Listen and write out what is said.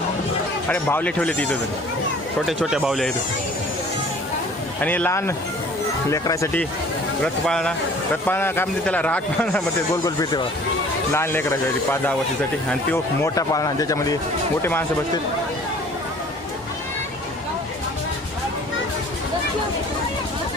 अरे, भावले ठेवले तिथं तर, छोटे छोटे भावले आहेत. आणि हे लहान लेकरासाठी रथपाळणा, रथपाळणा काय म्हणते त्याला, रहाट पाळणा मध्ये गोल गोल फिरते बघा, लहान लेकरासाठी 5-10 वर्षासाठी. आणि तो मोठा पाळणा ज्याच्यामध्ये मोठे माणसं बसतात.